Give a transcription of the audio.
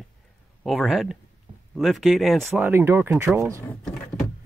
Overhead, liftgate and sliding door controls.